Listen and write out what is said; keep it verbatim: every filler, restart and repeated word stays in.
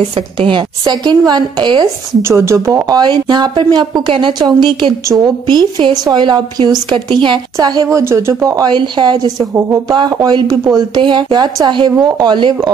सकते हैं। Second one is jojoba oil. यहाँ पर मैं आपको कहना चाहूंगी कि जो भी फेस ऑयल आप यूज करती हैं, चाहे वो जोजोबा ऑयल है जिसे होहोबा ऑयल भी बोलते हैं, या चाहे वो ऑलिव।